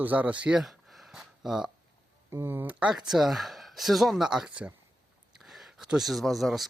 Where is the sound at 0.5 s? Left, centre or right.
Centre.